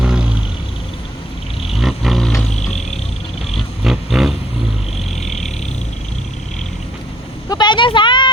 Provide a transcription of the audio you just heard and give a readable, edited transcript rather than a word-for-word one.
คือเป็นจังซั